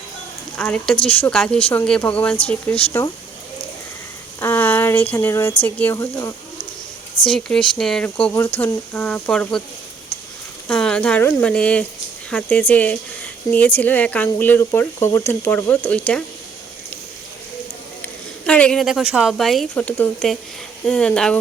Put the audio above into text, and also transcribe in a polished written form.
আরেকটা দৃশ্য, গাভীর সঙ্গে ভগবান শ্রীকৃষ্ণ। আর এখানে রয়েছে গিয়ে হলো শ্রীকৃষ্ণের গোবর্ধন পর্বত ধারণ, মানে হাতে যে নিয়েছিল এক আঙ্গুলের উপর গোবর্ধন পর্বত, ওইটা। আর এখানে দেখো সবাই ফটো তুলতে।